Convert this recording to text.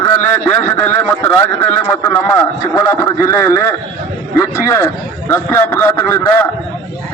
ದೇಶದಲ್ಲಿ ಮತ್ತು ರಾಜ್ಯದಲ್ಲಿ ಮತ್ತು ನಮ್ಮ ಚಿಕ್ಕಬಳ್ಳಾಪುರ ಜಿಲ್ಲೆಯಲ್ಲಿ ಹೆಚ್ಚಿಗೆ ರಸ್ತೆ ಅಪಘಾತಗಳಿಂದ.